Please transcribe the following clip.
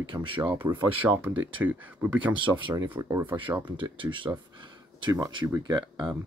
Become sharp, or if I sharpened it too, would become soft, sorry, or if I sharpened it too soft, too much, you would get